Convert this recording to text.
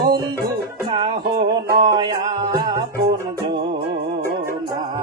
বন্ধু না হো নয়া আপন।